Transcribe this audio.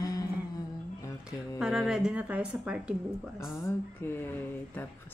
Okay. Para ready na tayo sa party bukas. Okay. Tapos.